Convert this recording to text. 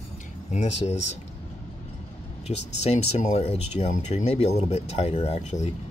And this is just same similar edge geometry, maybe a little bit tighter actually.